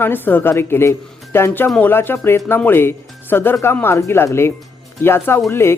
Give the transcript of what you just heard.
आणि सहकार्य केले. त्यांच्या मोलाच्या प्रयत्नामुळे सदर काम मार्गी लागले. याचा उल्लेख.